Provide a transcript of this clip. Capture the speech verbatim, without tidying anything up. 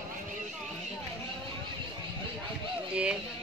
ये।